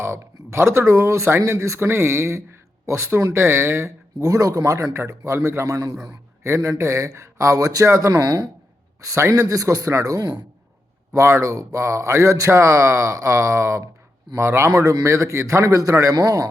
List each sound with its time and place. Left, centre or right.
0.0 s speech: right
11.1 s speech: right